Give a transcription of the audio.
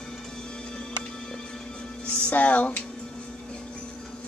So.